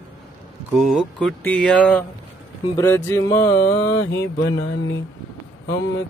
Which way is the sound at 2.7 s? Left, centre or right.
Centre.